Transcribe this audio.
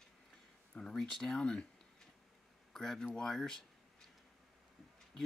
I'm going to reach down and grab your wires.